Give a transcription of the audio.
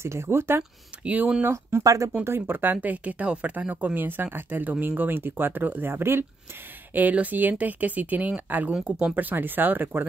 Si les gusta. Y un par de puntos importantes es que estas ofertas no comienzan hasta el domingo 24 de abril. Lo siguiente es que si tienen algún cupón personalizado, recuerden.